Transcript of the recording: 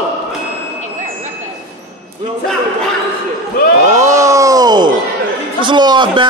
Oh, just a little off balance.